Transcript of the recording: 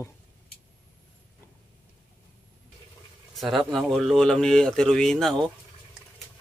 Sarap ng ulam ni Ate Rowena, oh.